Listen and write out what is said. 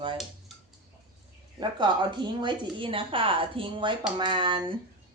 ไว้ แล้วก็เอาทิ้งไว้จีอี้นะคะ ทิ้งไว้ประมาณ